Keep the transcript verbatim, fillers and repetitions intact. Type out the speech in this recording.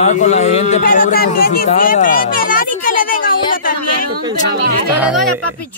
Con la gente pobre Pero también diciembre es de dar y que le den a uno también. Yo le doy a papi.